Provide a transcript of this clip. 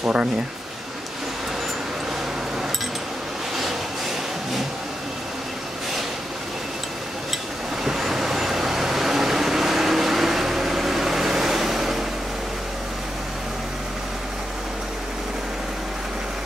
Koran ya.